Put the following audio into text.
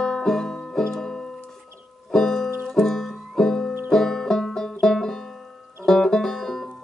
(no speech)